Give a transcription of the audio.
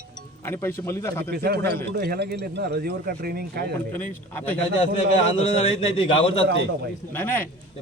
आणि पैसे मलिदा खातात ते कुठे आले? कुठे ह्याला गेलेत ना रजेवर का ट्रेनिंग काय झाले? पण कनिष्ठ आता त्याच्या असल्या काही आंदोलनाला येत नाही, ते घाबरतात ते. नाही नाही.